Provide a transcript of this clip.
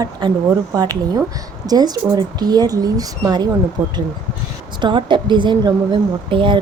And ஒரு பாட்லேயும் just ஒரு dear leaves மாதிரி ஒன்று போட்டிருந்தேன். Start up design ரொம்பவே மொட்டையாக.